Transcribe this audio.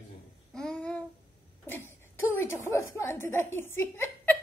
თუ მიჩხუბებთ მანდ და ისინი.